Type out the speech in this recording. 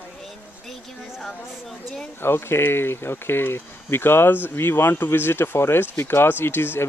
They give us oxygen. Okay. Because we want to visit a forest because it is a